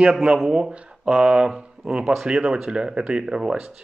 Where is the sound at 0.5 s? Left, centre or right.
Centre.